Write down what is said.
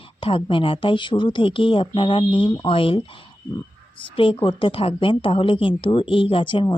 থাকবে না। তাই শুরু থেকেই আপনারা নিম অয়েল স্প্রে করতে থাকবেন, তাহলে কিন্তু এই গাছের মধ্যে।